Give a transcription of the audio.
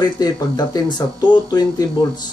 Pagdating sa 220 volts.